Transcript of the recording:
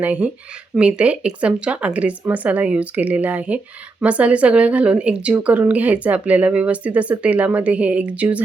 नाही. मी ते 1 चमचा आगरीच मसाला यूज केलेला आहे. मसाले सगळे घालून एकजीव करून घ्यायचं आपल्याला व्यवस्थित असं तेलामध्ये हे एकजीव.